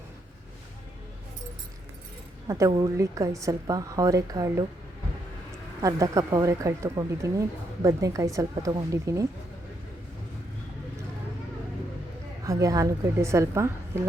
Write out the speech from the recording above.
ಮತ್ತು ಹುರುಳಿಕಾಯಿ ಸ್ವಲ್ಪ, ಅವರೆಕಾಳು ಅರ್ಧ ಕಪ್ ಅವರೆಕಾಳು ತೊಗೊಂಡಿದ್ದೀನಿ, ಬದನೆಕಾಯಿ ಸ್ವಲ್ಪ ತೊಗೊಂಡಿದ್ದೀನಿ, ಹಾಗೆ ಆಲೂಗಡ್ಡೆ ಸ್ವಲ್ಪ ಎಲ್ಲ.